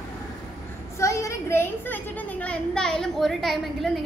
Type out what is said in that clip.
So ഈ ഒരു grains വെച്ചിട്ട് നിങ്ങൾ എന്തായാലും ഒരു ടൈമെങ്കിലും.